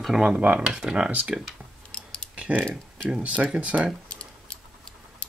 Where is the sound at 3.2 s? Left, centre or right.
Right.